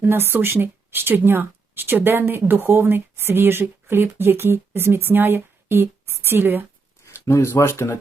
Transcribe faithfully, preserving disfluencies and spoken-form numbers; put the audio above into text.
насущний щодня, щоденний духовний свіжий хліб, який зміцняє і зцілює. Ну і зважте на.